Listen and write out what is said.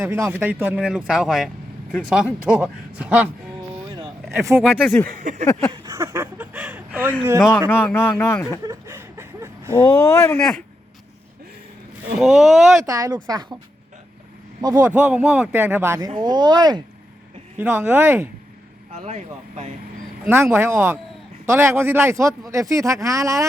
พี่น้องพี่ตาอีตวนมันลูกสาวข่อยถือสองตัวสอง โอ้ยเนาะ ไอ้ฟุกมาจังสิ โอ้ยเหงือ น้องน้องน้องน้องโอ้ยมึงเนี่ยโอ้ยตายลูกสาว มาโพดพ่อมาม่วงมาแตงทบาทนี่โอ้ยพี่น้องเอ้ย อะไรออกไป นั่งบ่ให้ออก ตอนแรกว่าสิไล่สด FC ทักหาหล